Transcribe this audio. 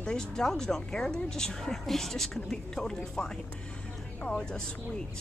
These dogs don't care. They're just, he's just going to be totally fine. Oh, it's a sweet,